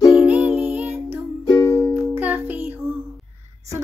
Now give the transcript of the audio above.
मेरे लिए तुम काफी हो। So.